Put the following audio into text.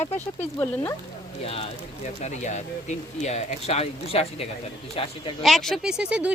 পয়সা পিস বললেন না? আপনার 280 টাকা, সরি, 280 টাকা। 100 পিস আছে।